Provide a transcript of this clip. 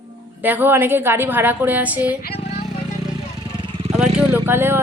দেখো অনেকে গাড়ি ভাড়া করে আসে, আবার কেউ লোকালেও।